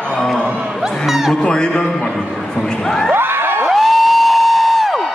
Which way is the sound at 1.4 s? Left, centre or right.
Left.